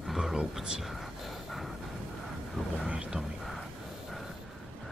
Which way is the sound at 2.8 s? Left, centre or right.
Right.